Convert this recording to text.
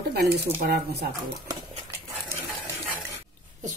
பிணைஞ்சு சூப்பராக இருக்கும், சாப்பிடலாம்.